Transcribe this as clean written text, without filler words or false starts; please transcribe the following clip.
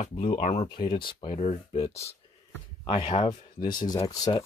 Blue armor plated spider bits. I have this exact set.